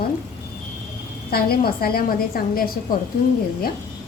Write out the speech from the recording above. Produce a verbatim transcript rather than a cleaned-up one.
चांगले मसाल्यामध्ये चांगले असे परतून घेऊया.